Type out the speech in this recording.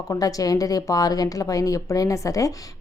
తప్పకుండా చేయండి. రేపు 6 గంటల పైన ఎప్పుడైనా సరే.